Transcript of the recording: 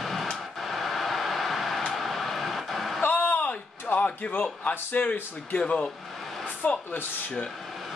Oh, I give up. I seriously give up. Fuck this shit.